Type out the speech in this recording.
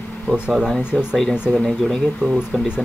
वो सावधानी से और सही ढंग से अगर नहीं जोड़ेंगे तो उस कंडीशन।